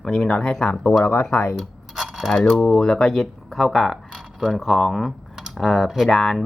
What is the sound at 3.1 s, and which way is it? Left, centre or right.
Speech, centre.